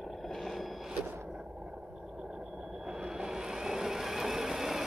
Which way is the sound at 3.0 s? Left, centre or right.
Centre.